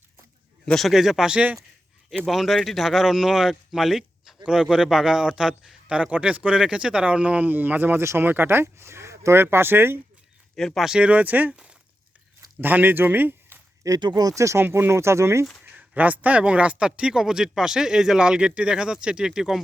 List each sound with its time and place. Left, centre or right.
0.6 s a man's voice: centre
0.9 s speech: centre
3.7 s a sound: centre
4.4 s a man's voice: centre; by 10.0 s right
10.8 s speech: centre
11.0 s speech: right
11.5 s a sound: centre
12.5 s speech: right
14.3 s speech: right
14.6 s speech: right
15.6 s speech: right; by 19.6 s centre